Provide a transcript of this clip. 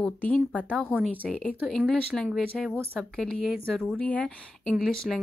दो तीन पता होनी चाहिए। एक तो इंग्लिश लैंग्वेज है, वो सबके लिए ज़रूरी है इंग्लिश।